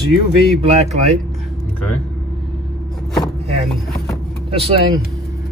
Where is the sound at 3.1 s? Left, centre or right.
Centre.